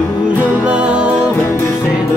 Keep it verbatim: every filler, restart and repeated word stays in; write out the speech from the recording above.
Lose your love when you sail.